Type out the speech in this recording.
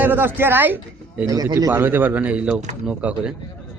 এই নদীটি পার হতে পারবেন এই নৌকা করে।